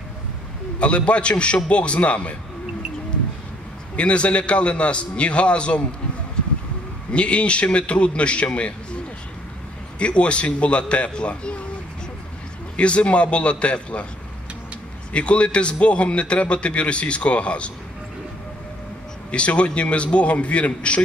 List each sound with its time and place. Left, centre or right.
0.7 s a man's voice: left
3.9 s a man's voice: left
7.1 s a man's voice: left
9.9 s a man's voice: left
12.7 s a man's voice: left
15.1 s a man's voice: left
19.3 s a man's voice: left